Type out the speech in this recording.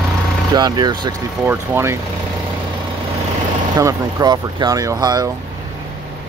John Deere 6420, coming from Crawford County, Ohio.